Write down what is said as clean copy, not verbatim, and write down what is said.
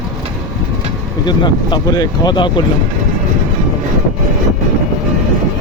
বুঝলেন না? তারপরে খাওয়া দাওয়া করলাম।